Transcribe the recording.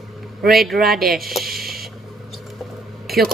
Red radish.